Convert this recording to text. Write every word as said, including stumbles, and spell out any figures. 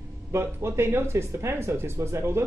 But what they noticed, the parents noticed, was that although